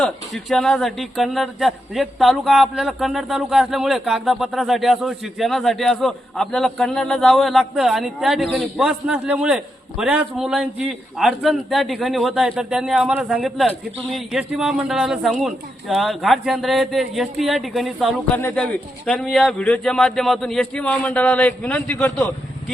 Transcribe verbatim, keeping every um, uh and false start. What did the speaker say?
शिक्षणासाठी कन्नडच्या म्हणजे एक तालुका आपल्याला कन्नड तालुका असल्यामुळे कागदपत्रासाठी असो, शिक्षणासाठी असो, आपल्याला कन्नडला जावं लागतं आणि त्या ठिकाणी बस नसल्यामुळे बऱ्याच मुलांची अडचण त्या ठिकाणी होत आहे. तर त्यांनी आम्हाला सांगितलं की तुम्ही एस टी महामंडळाला सांगून अ, घाटशेंद्रा येथे एस टी या ठिकाणी चालू करण्यात यावी. तर मी या व्हिडिओच्या माध्यमातून एस टी महामंडळाला एक विनंती करतो की.